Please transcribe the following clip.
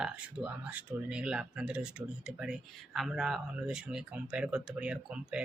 শুধু আমার স্টোরি না, এগুলো আপনাদেরও স্টোরি হতে পারে। আমরা অন্যদের সঙ্গে কম্পেয়ার করতে পারি, আর কম্পেয়ার।